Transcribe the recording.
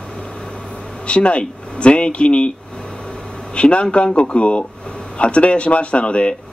市内全域に避難勧告を発令しましたので。